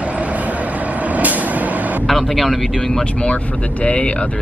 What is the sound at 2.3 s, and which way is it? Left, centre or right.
Speech, centre.